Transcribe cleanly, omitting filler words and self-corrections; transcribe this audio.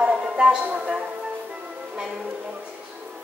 Παραπετάσματα μένουν οι λέξεις.